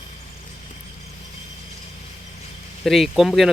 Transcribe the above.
ಸರಿ, ಈ ಕೊಂಬಿಗೇನೋ.